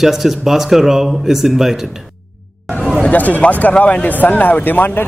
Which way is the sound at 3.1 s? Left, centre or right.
Left.